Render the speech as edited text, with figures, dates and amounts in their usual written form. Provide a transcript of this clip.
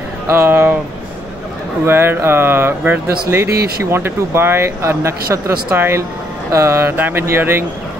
Where this lady, she wanted to buy a nakshatra style diamond earring.